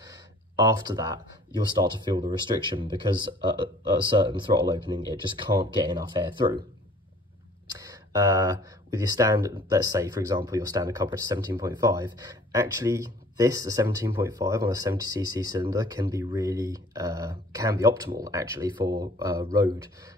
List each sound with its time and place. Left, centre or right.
0.0 s a sound: centre
1.8 s speech: centre
7.8 s speech: centre